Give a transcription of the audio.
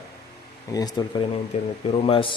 Mag-install ka rin ng internet. Pero mas